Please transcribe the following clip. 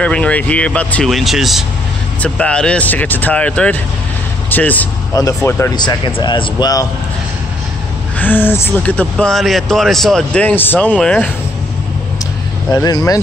Curbing right here, about 2 inches. It's about it. Check out your tire thread, which is under 430 seconds as well. Let's look at the body. I thought I saw a ding somewhere. I didn't mention.